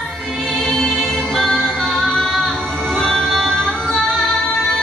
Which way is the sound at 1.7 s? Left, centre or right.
Centre.